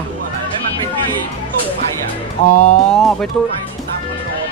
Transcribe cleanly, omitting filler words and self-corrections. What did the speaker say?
ให้มันเป็นที่ตู้ไฟอ่ะ อ๋อไปตู้ ไฟที่ตามคอนโด